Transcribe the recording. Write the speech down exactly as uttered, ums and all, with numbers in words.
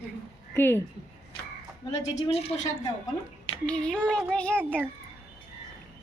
কি? বলো, জেঠিমণি প্রসাদ দাও, বলো। দিদিমণি প্রসাদ দাও।